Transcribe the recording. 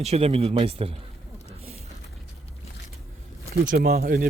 7 minut, majster. Klucze ma, nie.